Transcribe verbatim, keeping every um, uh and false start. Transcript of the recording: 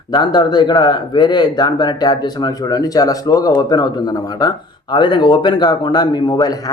దాని తర్వాత ఇక్కడ వేరే దానిపైన ట్యాప్ చేసి మనకి చూడండి, చాలా స్లోగా ఓపెన్ అవుతుంది అనమాట. ఆ విధంగా ఓపెన్ కాకుండా మీ మొబైల్.